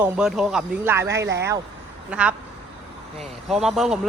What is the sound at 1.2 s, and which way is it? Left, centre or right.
Speech, right.